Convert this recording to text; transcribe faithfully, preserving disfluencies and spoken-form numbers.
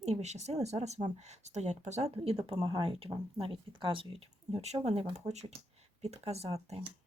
І вищі сили зараз вам стоять позаду і допомагають вам, навіть підказують. І от що вони вам хочуть підказати?